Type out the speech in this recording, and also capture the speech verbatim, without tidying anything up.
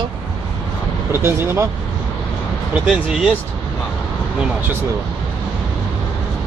Претензій нема? Претензії є? Нема. Нема, щасливо.